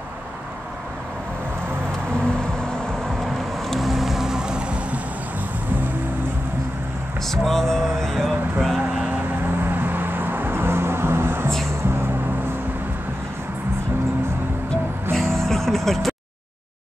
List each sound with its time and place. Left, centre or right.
2.1 s vehicle: centre
7.2 s speech: centre
9.6 s vehicle: right
15.1 s music: centre